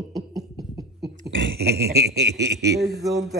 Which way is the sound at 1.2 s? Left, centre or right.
Right.